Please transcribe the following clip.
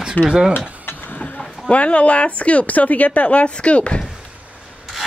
Screws out. One last scoop. Sophie, get that last scoop.